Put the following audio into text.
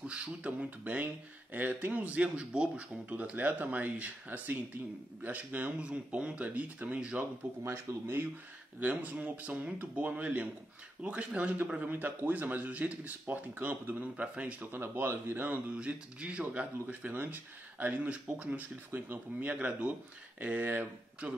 Chuta muito bem, tem uns erros bobos como todo atleta, mas assim, acho que ganhamos um ponto ali que também joga um pouco mais pelo meio, ganhamos uma opção muito boa no elenco. O Lucas Fernandes não deu pra ver muita coisa, mas o jeito que ele se porta em campo, dominando pra frente, tocando a bola, virando, o jeito de jogar do Lucas Fernandes ali nos poucos minutos que ele ficou em campo me agradou. Deixa eu ver.